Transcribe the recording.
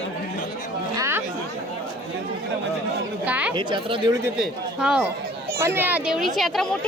आ? काय? हे यात्रा देवळीत येते. हो, पण या देवळीची यात्रा मोठी.